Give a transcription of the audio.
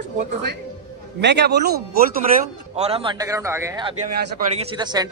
मैं क्या बोलूं, बोल तुम रहे हो। और हम अंडरग्राउंड आ गए हैं। अभी हम यहाँ से पकड़ेंगे सीधा सेंट्रल।